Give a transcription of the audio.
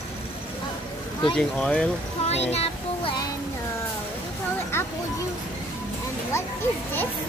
Cooking oil. Pineapple and what do you call it? Apple juice. And what is this?